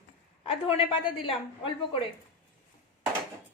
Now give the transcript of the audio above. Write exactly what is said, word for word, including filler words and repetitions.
আর ধনে পাতা দিলাম অল্প করে।